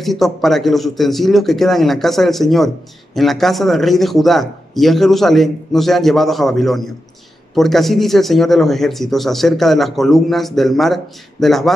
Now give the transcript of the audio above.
Ejércitos para que los utensilios que quedan en la casa del Señor, en la casa del rey de Judá y en Jerusalén, no sean llevados a Babilonia. Porque así dice el Señor de los ejércitos acerca de las columnas del mar, de las